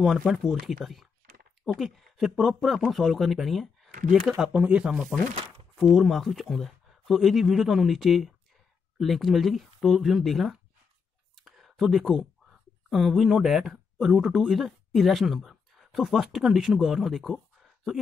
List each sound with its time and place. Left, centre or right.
0.4 s speech: centre
4.5 s speech: right
5.1 s speech: centre
5.8 s speech: centre
11.4 s a sound: centre
13.9 s speech: centre